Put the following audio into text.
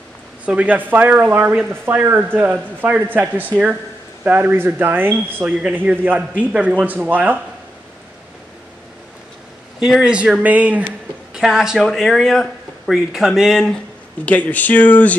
So we got fire alarm, we got the fire detectors here. Batteries are dying, so you're going to hear the odd beep every once in a while. Here is your main cash out area where you'd come in, you'd get your shoes,